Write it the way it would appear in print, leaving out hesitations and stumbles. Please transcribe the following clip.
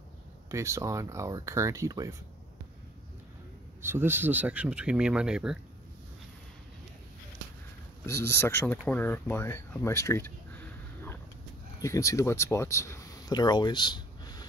Based on our current heat wave. So this is a section between me and my neighbor. This is a section on the corner of my street. You can see the wet spots that are always